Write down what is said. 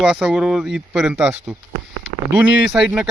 असा बरोबर इथपर्यंत असतो. दोन्ही साईडनं.